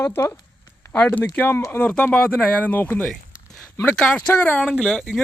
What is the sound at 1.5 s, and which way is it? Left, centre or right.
Speech, left.